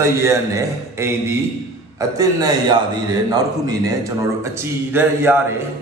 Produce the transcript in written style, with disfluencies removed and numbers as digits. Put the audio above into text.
ရက်နဲ့အိမ်ဒီအသစ်နဲ့ရသေးတယ်။နောက်တစ်ခုအနေနဲ့ကျွန်တော်တို့အကြည်တဲ့ရတယ်။